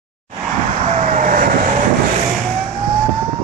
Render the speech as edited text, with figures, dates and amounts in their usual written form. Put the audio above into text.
(no speech)